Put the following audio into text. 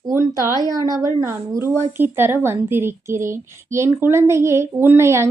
உன் தாயானவள் நான் உருவாக்கி தர வந்திருக்கிறேன். என் குழந்தையே, உன்னை.